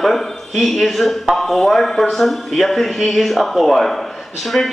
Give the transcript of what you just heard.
पर he is a coward person या फिर he is a coward. Student.